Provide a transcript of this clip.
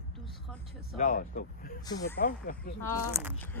Դու սխալ չես Լավ, ստոպ։ Մտանք։ Հա։